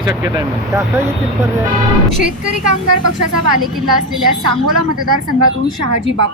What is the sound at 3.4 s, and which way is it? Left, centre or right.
A woman's voice, right.